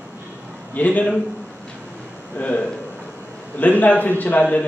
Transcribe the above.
ይህንንም ልናልፍ እንችላለን።